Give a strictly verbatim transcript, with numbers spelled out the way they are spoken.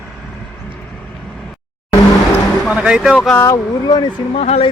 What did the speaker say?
మనకైతే ఒక ఊర్లోని సినిమా హాల్.